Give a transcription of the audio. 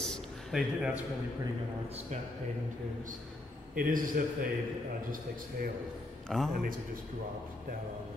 That's really pretty good on spent painting tubes. It is as if they've just exhaled, and these have just dropped down on.